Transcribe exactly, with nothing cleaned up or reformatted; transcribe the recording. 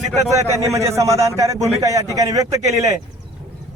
निश्चितच त्यांनी म्हणजे समाधानकारक भूमिका या ठिकाणी व्यक्त केलेली आहे.